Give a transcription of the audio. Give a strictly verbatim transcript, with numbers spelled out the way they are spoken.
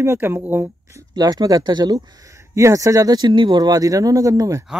मैं लास्ट में कहता चलूँ, ये हद से ज़्यादा चीनी भरवा दी ना उन्होंने गन्नों में। हाँ।